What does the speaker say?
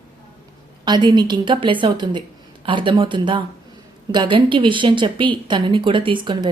అది నీకింకా ప్లస్ అవుతుంది. అర్థమవుతుందా? గగన్కి విషయం చెప్పి తనని కూడా తీసుకుని.